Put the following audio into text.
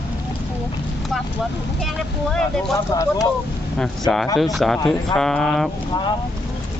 ปูฝากหัวถูกแห้งเลยปูเอ้ยได้บดถูกบดถูก อ่ะสาธุสาธุครับ ครับ